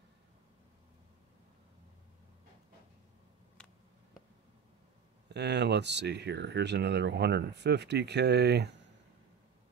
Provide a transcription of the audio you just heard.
And let's see here. Here's another 150K.